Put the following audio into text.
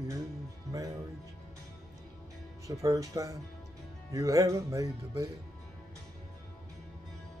Years marriage. It's the first time you haven't made the bed.